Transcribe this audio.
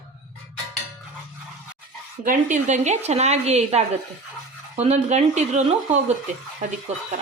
ಗಂಟಿಲ್ದಂಗೆ ಚೆನ್ನಾಗಿ ಇದಾಗುತ್ತೆ. ಒಂದೊಂದು ಗಂಟಿದ್ರೂ ಹೋಗುತ್ತೆ, ಅದಕ್ಕೋಸ್ಕರ.